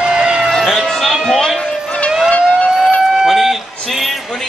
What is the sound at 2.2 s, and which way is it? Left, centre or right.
Siren, left.